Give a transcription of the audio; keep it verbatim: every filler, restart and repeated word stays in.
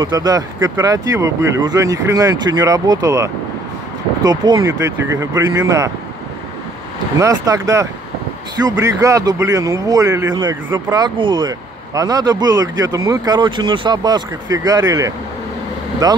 Тогда кооперативы были, уже ни хрена ничего не работало. Кто помнит эти времена. Нас тогда всю бригаду, блин, уволили за прогулы. А надо было где-то, мы, короче, на шабашках фигарили. Да.